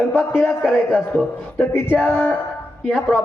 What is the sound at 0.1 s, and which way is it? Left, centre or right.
Speech, left.